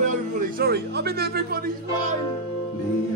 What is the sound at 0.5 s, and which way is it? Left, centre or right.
Speech, right.